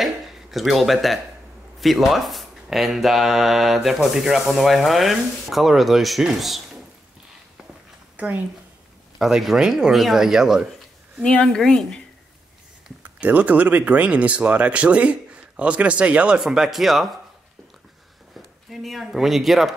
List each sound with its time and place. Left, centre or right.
0.0 s a sound: centre
1.8 s speech: centre
8.2 s speech: centre
9.2 s speech: centre
11.4 s speech: centre
13.0 s speech: centre
18.3 s speech: centre